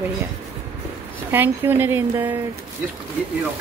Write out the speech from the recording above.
बढ़िया, thank you Narendra. ये।